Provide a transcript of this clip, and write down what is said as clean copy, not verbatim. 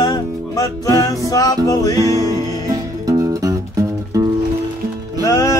Matança ali. Na